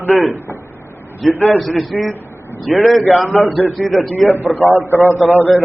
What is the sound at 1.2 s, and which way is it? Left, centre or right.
A man's voice, centre.